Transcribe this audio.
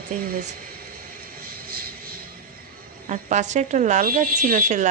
হয়েছে। আর পাশে একটা লাল গাছ ছিল, সে।